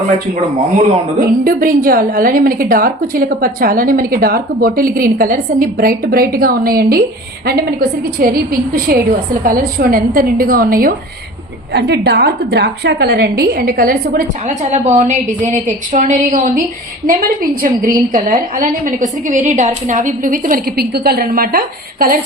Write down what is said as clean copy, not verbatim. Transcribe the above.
Matching కూడా మామూలుగా ఉండదు. నిండు బ్రింజాల్, అలానే మనకి డార్క్ చిలక పచ్చ, అలానే మనకి dark bottle green. Colours అన్ని బ్రైట్ బ్రైట్ గా ఉన్నాయండి. అంటే మనకి వచ్చరికి cherry pink shade. అసలు కలర్స్ చూడండి ఎంత నిండుగా ఉన్నాయో. అంటే డార్క్ ద్రాక్ష కలర్ అండి. అండ్ కలర్స్ కూడా చాలా చాలా బాగున్నాయి. డిజైన్ అయితే ఎక్స్ట్రాడినరీగా ఉంది. నెమలి పింఛం గ్రీన్ కలర్, అలానే మనకి వచ్చరికి very dark navy blue with మనకి పింక్ కలర్ అనమాట. కలర్స్.